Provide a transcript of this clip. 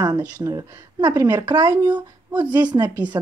Изнаночную. Например, крайнюю, вот здесь написано.